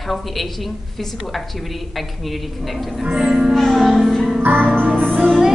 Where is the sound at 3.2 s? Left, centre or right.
Right.